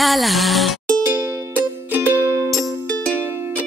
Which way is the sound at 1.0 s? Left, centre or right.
Right.